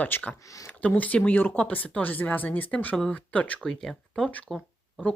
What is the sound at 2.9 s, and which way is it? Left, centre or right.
Speech, centre.